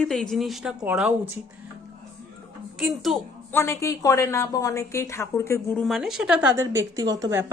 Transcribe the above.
এই জিনিসটা করা উচিত, কিন্তু অনেকেই করে না বা অনেকেই ঠাকুরকে গুরু মানে, সেটা তাদের ব্যক্তিগত ব্যাপার।